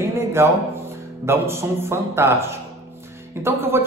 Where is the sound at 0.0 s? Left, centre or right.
Centre.